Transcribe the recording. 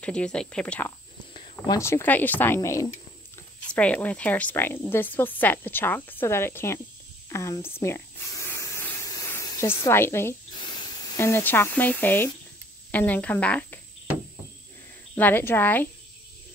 Could use like paper towel. Once you've got your sign made, spray it with hairspray. This will set the chalk so that it can't smear. Just slightly. And the chalk may fade and then come back. Let it dry.